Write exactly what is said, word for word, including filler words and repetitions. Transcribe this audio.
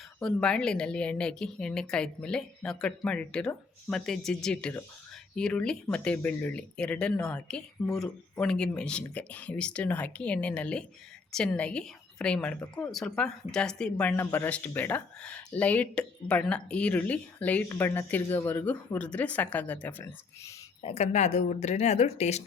ಒಂದು ಬಾಣಲಿನಲ್ಲಿ ಎಣ್ಣೆ ಹಾಕಿ, ಎಣ್ಣೆ ಕಾಯ್ದ ಮೇಲೆ ನಾವು ಕಟ್ ಮಾಡಿಟ್ಟಿರೋ ಮತ್ತು ಜಜ್ಜಿಟ್ಟಿರೋ ಈರುಳ್ಳಿ ಮತ್ತು ಬೆಳ್ಳುಳ್ಳಿ ಎರಡನ್ನೂ ಹಾಕಿ, ಮೂರು ಒಣಗಿದ ಮೆಣಸಿನ್ಕಾಯಿ ಇವಿಷ್ಟನ್ನು ಹಾಕಿ ಎಣ್ಣೆಯಲ್ಲಿ ಚೆನ್ನಾಗಿ ಫ್ರೈ ಮಾಡಬೇಕು. ಸ್ವಲ್ಪ ಜಾಸ್ತಿ ಬಣ್ಣ ಬರೋಷ್ಟು ಬೇಡ, ಲೈಟ್ ಬಣ್ಣ, ಈರುಳ್ಳಿ ಲೈಟ್ ಬಣ್ಣ ತಿರ್ಗೋವರೆಗೂ ಹುರಿದ್ರೆ ಸಾಕಾಗತ್ತೆ ಫ್ರೆಂಡ್ಸ್. ಯಾಕಂದರೆ ಅದು ಹುರಿದ್ರೇ ಅದು ಟೇಸ್ಟ್.